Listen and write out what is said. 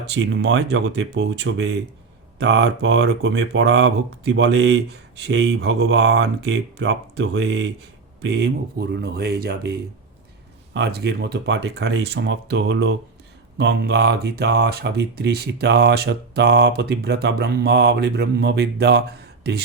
চিন্ময় জগতে পৌঁছবে। তারপর ক্রমে পরাভক্তি বলে সেই ভগবানকে প্রাপ্ত হয়ে প্রেম পূর্ণ হয়ে যাবে। আজকের মতো পাঠ এখানেই সমাপ্ত হলো। গঙ্গা, গীতা, সাবিত্রী, সীতা, সত্যা, পতিব্রতা, ব্রহ্মাবলী, ব্রহ্মবিদ্যা।